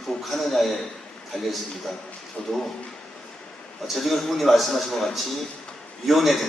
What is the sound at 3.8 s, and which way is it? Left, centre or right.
A man's voice, centre.